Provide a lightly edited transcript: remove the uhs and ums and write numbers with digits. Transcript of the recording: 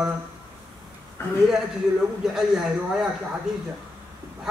Ama Ilaah agtiisa loogu jecel yahay riwaayaadka xadiidta.